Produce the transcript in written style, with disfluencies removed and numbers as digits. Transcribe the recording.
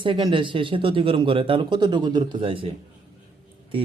সেকেন্ডে সে সেতু অতিক্রম করে, তাহলে কতটুকু দূরত্ব যাইছে?